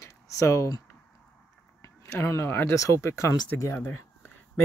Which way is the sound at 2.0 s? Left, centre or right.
Left.